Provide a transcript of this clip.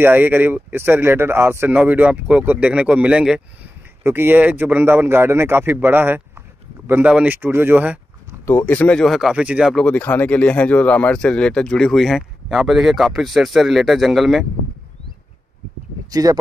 आएगी करीब इससे रिलेटेड 8 से 9 वीडियो आपको देखने को मिलेंगे, क्योंकि ये जो वृंदावन गार्डन है काफ़ी बड़ा है, वृंदावन स्टूडियो जो है, तो इसमें जो है काफ़ी चीज़ें आप लोगों को दिखाने के लिए हैं जो रामायण से रिलेटेड जुड़ी हुई हैं। यहाँ पे देखिए काफ़ी सेट से रिलेटेड जंगल में चीज़ें।